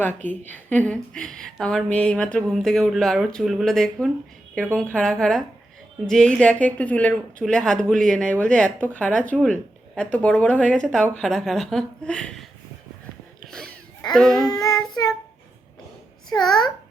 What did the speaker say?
বাকি। আমার মেয়ে এইমাত্র ঘুম থেকে উঠলো, আর ওর চুলগুলো দেখুন কীরকম খাড়া খাড়া। যেই দেখে একটু চুলে হাত বুলিয়ে নেয়, বলছে এত খাড়া চুল, এত বড় বড় হয়ে গেছে তাও খাড়া খাড়া। তো।